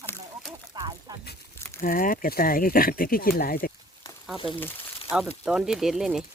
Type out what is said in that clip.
พาดกระต่ายก็กากแต่ก็กินหลายแต่ เอาแบบนี้ เอาแบบตอนที่เด็ดเลยนี่